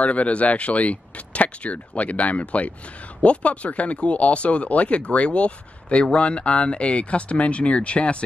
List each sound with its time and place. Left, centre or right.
0.0 s speech: left